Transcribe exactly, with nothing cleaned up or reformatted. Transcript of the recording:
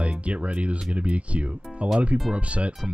Like, get ready, there's gonna be a queue. A lot of people were upset from